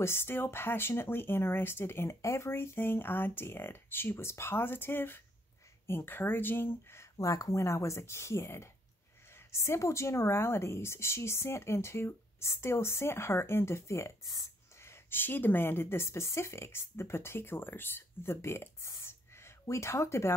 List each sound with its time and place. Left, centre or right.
0.0 s speech: left